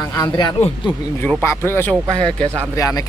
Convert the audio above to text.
Antrian, tuh jero pabrik wis akeh ya, guys, antriane.